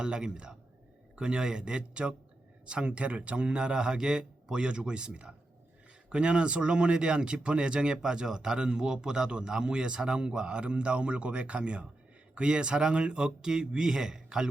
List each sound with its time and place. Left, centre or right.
0.0 s a man's voice: centre